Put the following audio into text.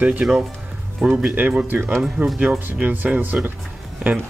Take it off, we'll be able to unhook the oxygen sensor and